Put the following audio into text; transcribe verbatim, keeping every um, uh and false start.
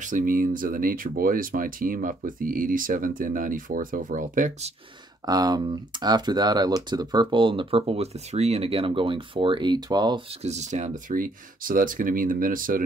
Actually means the Nature Boys, my team, up with the eighty-seventh and ninety-fourth overall picks. Um, after that, I look to the purple, and the purple with the three, and again, I'm going four, eight, twelve, because it's down to three. So that's gonna mean the Minnesota